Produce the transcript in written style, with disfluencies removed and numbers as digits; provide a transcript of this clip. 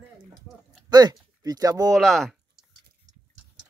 Pica bola.